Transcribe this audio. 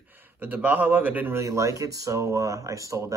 But the Baja Bug, I didn't really like it, so I sold that.